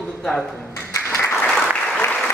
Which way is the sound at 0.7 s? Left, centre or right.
Left.